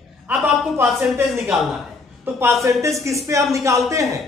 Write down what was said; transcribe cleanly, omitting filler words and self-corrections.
अब आपको परसेंटेज निकालना है, तो परसेंटेज किस पे हम निकालते हैं?